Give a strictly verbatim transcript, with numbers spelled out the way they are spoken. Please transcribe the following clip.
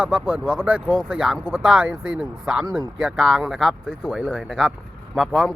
มาเปิดหัวก็ด้วยโครงสยามคูโบต้า เอ็น ซี หนึ่งสามหนึ่ง เกียร์กลางนะครับ สวยๆเลยนะครับ มาพร้อม